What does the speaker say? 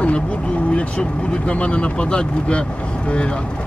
Не буду, якщо будуть на мене нападати, буде.